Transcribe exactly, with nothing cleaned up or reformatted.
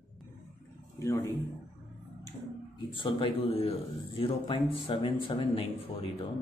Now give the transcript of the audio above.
ಇಲ್ಲಿ ನೋಡಿ, ಇದು ಸ್ವಲ್ಪ ಇದು zero point seven seven nine four ಇದು.